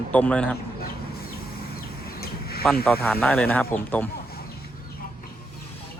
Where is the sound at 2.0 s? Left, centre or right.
Left.